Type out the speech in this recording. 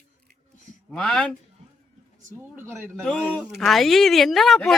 1 சூடு குறையுது. ஐ, இது என்னடா?